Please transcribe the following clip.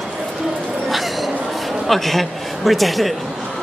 Okay, we did it.